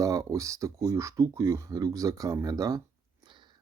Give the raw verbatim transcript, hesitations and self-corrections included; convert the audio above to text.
Ось такою штукою, рюкзаками, да?